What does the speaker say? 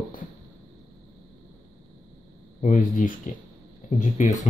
OSD-шки GPS.